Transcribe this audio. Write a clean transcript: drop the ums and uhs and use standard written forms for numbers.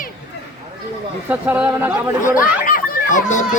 বিশ্বাস ছাড়া যাবে না কাবাডি করে। আদনান।